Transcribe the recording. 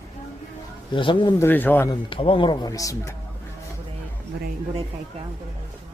여성분들이 좋아하는 가방으로 가겠습니다. Muray kay ka.